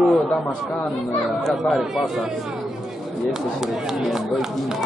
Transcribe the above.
Damașcan, prea tare pasa, iese și reține în doi timp.